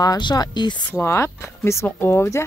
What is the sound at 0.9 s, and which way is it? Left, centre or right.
Speech, left.